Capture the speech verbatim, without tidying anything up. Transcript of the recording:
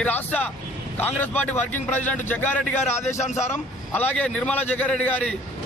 రాష్ట్ర Congress party working president Jaggareddy గారి ఆదేశానుసారం, అలాగే నిర్మలా జగ్గారెడ్డి గారి.